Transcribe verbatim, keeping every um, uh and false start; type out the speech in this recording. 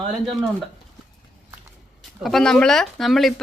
നാലഞ്ചെണ്ണം ഉണ്ട്. അപ്പം നമ്മള് നമ്മളിപ്പോ.